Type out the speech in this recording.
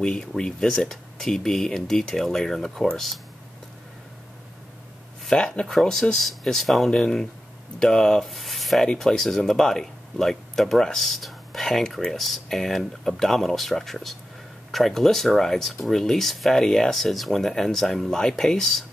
We revisit TB in detail later in the course. Fat necrosis is found in the fatty places in the body, like the breast, pancreas, and abdominal structures. Triglycerides release fatty acids when the enzyme lipase